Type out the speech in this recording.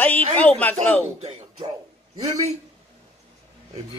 Paid for my clothes. Damn drawers. You hear me?